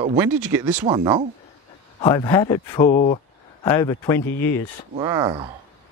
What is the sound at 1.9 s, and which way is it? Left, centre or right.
Speech, centre.